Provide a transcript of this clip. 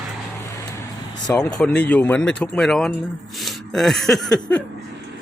สองคนนี้อยู่เหมือนไม่ทุกข์ไม่ร้อนนะ